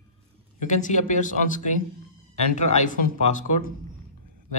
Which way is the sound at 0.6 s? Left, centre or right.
Left.